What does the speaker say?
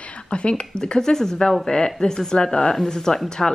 I think because this is velvet, this is leather, and this is like metallic.